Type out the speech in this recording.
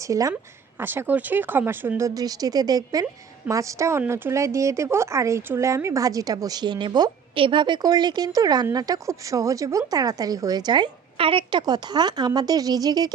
ছিলাম। আশা করছি ক্ষমা সুন্দর দৃষ্টিতে দেখবেন। মাছটা অন্য চুলায় দিয়ে দেব আর এই চুলায় আমি ভাজিটা বসিয়ে নেব। এভাবে করলে কিন্তু রান্নাটা খুব সহজ এবং তাড়াতাড়ি হয়ে যায়। আর একটা কথা, আমাদের রিজিকে।